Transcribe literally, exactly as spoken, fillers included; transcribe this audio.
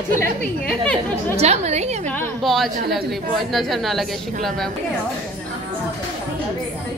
अच्छी लग रही है, जम रही है बिल्कुल। बहुत अच्छी लग रही है, बहुत नजर ना लगे शुक्ला मैम।